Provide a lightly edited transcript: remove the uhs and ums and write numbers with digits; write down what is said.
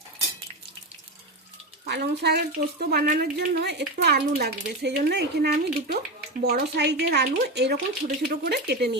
পালং শাকের পোস্ত বানানোর জন্য একটু আলু লাগবে, সেই জন্য এখানে আমি দুটো বড় সাইজের আলু এরকম ছোট ছোট করে কেটে নিই।